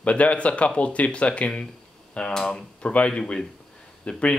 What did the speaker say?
But that's a couple tips I can provide you with. The